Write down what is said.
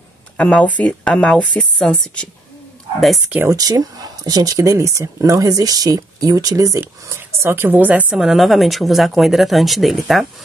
Amalfi Sunset da Skelt. Gente, que delícia. Não resisti e utilizei. Só que eu vou usar essa semana novamente, que eu vou usar com o hidratante dele, tá?